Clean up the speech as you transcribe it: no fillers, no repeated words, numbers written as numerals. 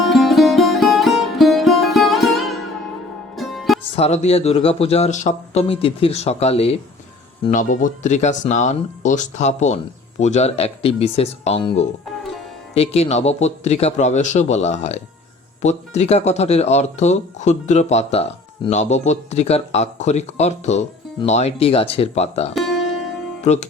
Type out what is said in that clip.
শারদীয়া দুর্গাপূজার সপ্তমী তিথির সকালে নবপত্রিকা স্নান ও স্থাপন পূজার একটি বিশেষ অঙ্গ। একে নবপত্রিকা প্রবেশও বলা হয়। পত্রিকা কথাটির অর্থ ক্ষুদ্র পাতা। নবপত্রিকার আক্ষরিক অর্থ 9টি গাছের পাতা। প্রকৃত।